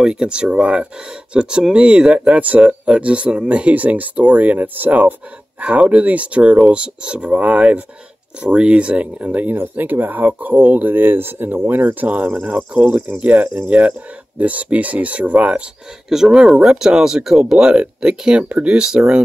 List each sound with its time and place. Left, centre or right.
0.0 s speech: right
5.6 s speech: right
9.5 s speech: right
16.1 s speech: centre
18.4 s speech: right
18.7 s speech: centre
18.9 s speech: right